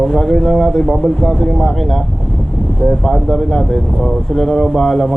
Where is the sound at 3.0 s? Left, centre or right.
Centre.